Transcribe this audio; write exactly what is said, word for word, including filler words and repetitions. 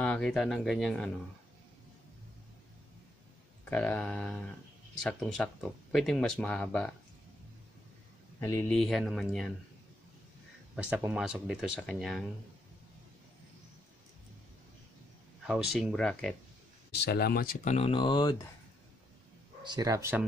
Makakita ng ganyang ano, ka saktong-sakto, pwedeng mas mahaba. Naliliha naman yan. Basta pumasok dito sa kanyang housing bracket. Salamat sa panonood. Si Rapsam.